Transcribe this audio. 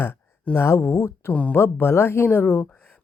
ನಾವು ತುಂಬ ಬಲಹೀನರು.